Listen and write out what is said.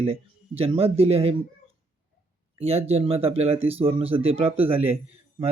जन्मात दिले आहे. याच जन्मात आपल्याला ती सुवर्णसंधी प्राप्त झाली आहे.